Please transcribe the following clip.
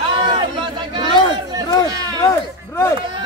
Rex, Rex, Rex, Rex.